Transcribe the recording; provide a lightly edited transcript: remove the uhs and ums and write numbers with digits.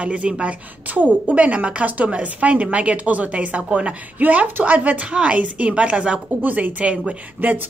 Lezi impahla. Two, ube nama-customers, find a market ozodayisa khona. You have to advertise iy'mpahla zakho ukuze ithengwe. That's.